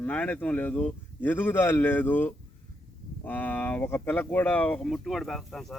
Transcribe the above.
నాణ్యత లేదు, ఎదుగుదల లేదు. ఒక పిల్లకు కూడా ఒక ముట్టు కూడా పెడతాను సార్.